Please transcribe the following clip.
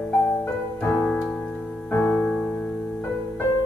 (no speech)